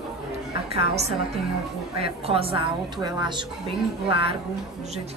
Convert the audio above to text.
A calça, ela tem o cos alto, o elástico bem largo, do jeito